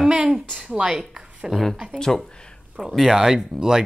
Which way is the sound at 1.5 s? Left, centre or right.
Centre.